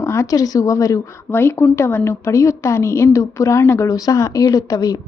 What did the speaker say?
ಆಚರಿಸುವವರು ವೈಕುಂಠವನ್ನು ಪಡೆಯುತ್ತಾನೆ ಎಂದು ಪುರಾಣಗಳು ಸಹ ಹೇಳುತ್ತವೆ.